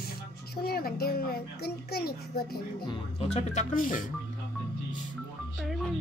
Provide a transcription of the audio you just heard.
손으로 만들면 끈끈이 그거 되는데. 어차피 닦으면 돼.